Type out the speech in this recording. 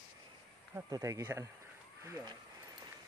Satu ta iki san. Iya.